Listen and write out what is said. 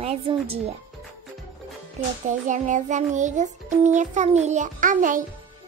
Mais um dia. Proteja meus amigos e minha família. Amém.